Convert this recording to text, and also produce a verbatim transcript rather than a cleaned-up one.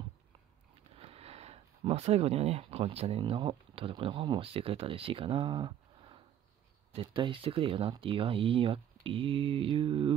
まあ最後にはね、このチャンネルの方、登録の方もしてくれたら嬉しいかな。絶対してくれよなって言わ、言いわ、言う。